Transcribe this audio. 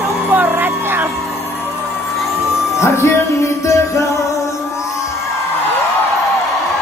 Aquí en mi Texas.